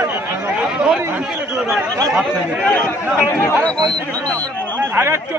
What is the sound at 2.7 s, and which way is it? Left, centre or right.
Speech, centre.